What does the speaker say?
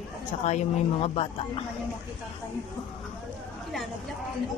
Tsaka yung may mga bata.